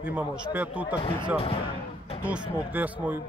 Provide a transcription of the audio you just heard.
Imamo još 5 utakmica, tu smo gde smo.